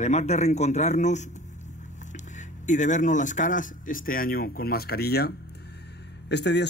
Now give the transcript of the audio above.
Además de reencontrarnos y de vernos las caras este año con mascarilla, este día.